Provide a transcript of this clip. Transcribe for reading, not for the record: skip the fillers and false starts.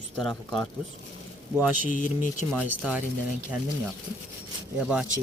Üst tarafı karpuz. Bu aşıyı 22 Mayıs tarihinde ben kendim yaptım. Ve bahçeyi